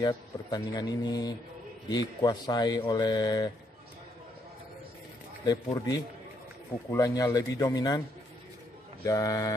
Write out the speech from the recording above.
Lihat pertandingan ini dikuasai oleh Lepurdi, pukulannya lebih dominan dan.